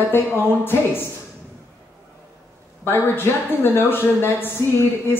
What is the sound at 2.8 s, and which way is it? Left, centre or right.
Speech, left.